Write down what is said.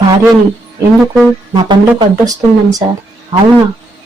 భార్యని. ఎందుకు? నా పనులకు అడ్డొస్తుందని సార్. అవునా?